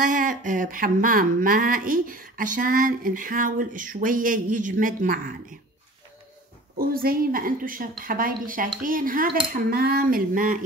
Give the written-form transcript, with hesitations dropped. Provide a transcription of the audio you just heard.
بحمام مائي عشان نحاول شوية يجمد معانا. وزي ما أنتم حبايبي شايفين هذا الحمام المائي.